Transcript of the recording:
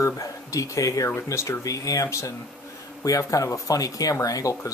DK here with Mr. V Amps, and we have kind of a funny camera angle because